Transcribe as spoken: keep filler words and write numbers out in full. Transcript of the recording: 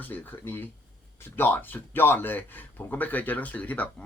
สือนี้ สุดยอดสุดยอดเลย ผมก็ไม่เคยเจอหนังสือที่แบบ